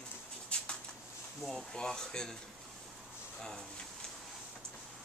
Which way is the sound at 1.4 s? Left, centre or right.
Centre.